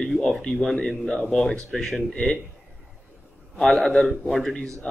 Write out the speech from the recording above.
Of T1 in the above expression A. All other quantities